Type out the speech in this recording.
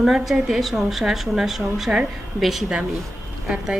সোনার চাইতে সংসার, সোনার সংসার বেশি দামি। আর তাই।